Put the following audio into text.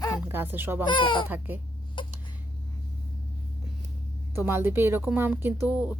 গাছে সব আম পোকা থাকে। তো মালদ্বীপে এরকম আম কিন্তু।